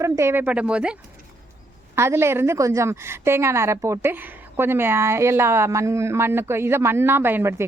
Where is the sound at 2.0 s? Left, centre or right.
Right.